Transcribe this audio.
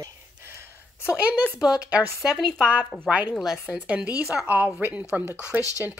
So in this book are 75 writing lessons, and these are all written from the Christian